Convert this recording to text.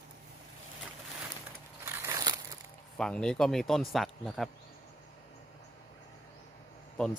ฝั่งนี้ก็มีต้นสักนะครับ ต้น